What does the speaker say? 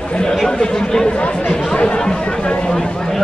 En de ronde van